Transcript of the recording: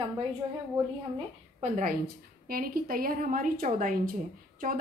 लंबाई जो है वो ली हमने 15 इंच, यानी कि तैयार हमारी 14 इंच है। 14।